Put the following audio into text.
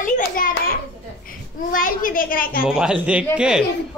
बजा रहा है, मोबाइल भी देख रहा है, मोबाइल देख के।